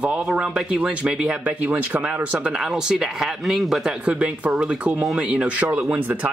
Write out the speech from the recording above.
Around Becky Lynch, maybe have Becky Lynch come out or something. I don't see that happening, but that could make for a really cool moment. You know, Charlotte wins the title.